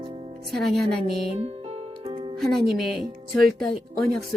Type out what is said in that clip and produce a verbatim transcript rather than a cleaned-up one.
사랑의 하나님, 하나님의 절대 언약.